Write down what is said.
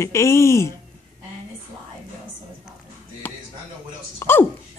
Hey. And it's live, yo, so it's popping. It is, and I know what else is popping. Oh.